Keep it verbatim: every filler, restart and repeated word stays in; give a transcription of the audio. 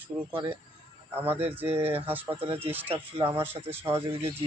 শুরু করে। আমাদের যে হাসপাতালের যে স্টাফ ছিল, আমার সাথে সহযোগী যে।